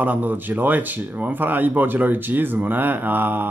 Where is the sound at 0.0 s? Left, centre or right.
Right.